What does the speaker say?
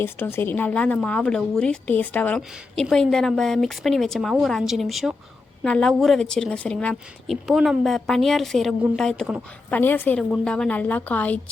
டேஸ்ட்டும் சரி நல்லா அந்த மாவில் ஊறி டேஸ்ட்டாக வரும். இப்போ இந்த நம்ம மிக்ஸ் பண்ணி வச்ச மாவு ஒரு 5 நிமிஷம் நல்லா ஊற வச்சுருங்க, சரிங்களா? இப்போது நம்ம பணியாரம் செய்கிற குண்டா எடுத்துக்கணும். பணியாரம் செய்கிற குண்டாவை நல்லா காய்ச்சி.